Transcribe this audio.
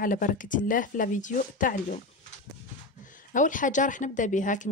على بركة الله في la vidéo تاع اليوم. أول حاجة راح نبدا بها.